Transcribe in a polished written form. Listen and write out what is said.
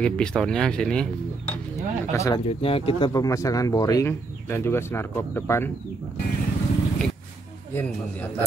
Pistonnya sini. Maka selanjutnya kita pemasangan boring dan juga senarkop depan.